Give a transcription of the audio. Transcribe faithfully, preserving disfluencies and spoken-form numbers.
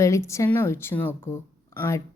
വെളിച്ചെണ്ണ ഒഴിച്ചു നോക്കൂ.